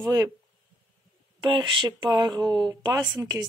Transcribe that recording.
Ви перші пару пасинків.